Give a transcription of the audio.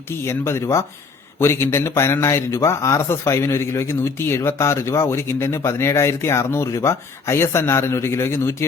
180 രൂപ, ഒരു കിൻഡലിന് 18,000 രൂപ. RSS 5-ന് ഒരു കിലോയ്ക്ക് 176 രൂപ, ഒരു കിൻഡലിന് 17,600 രൂപ. ISNRന് ഒരു കിലോയ്ക്ക് 1